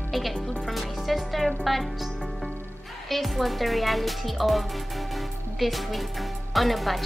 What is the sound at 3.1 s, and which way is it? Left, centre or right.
A woman's voice, centre.